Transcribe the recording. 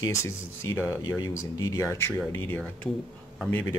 Cases, it's either you're using DDR3 or DDR2, or maybe